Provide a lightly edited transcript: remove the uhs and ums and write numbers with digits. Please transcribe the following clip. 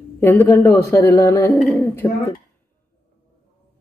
ఎందుకంటే ఒకసారి ఇలానే చెప్తూ.